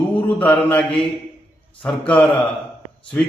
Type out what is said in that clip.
ದೂರುದಾರನಾಗಿ ಸರ್ಕಾರ.